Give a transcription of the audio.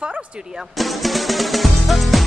Photo studio.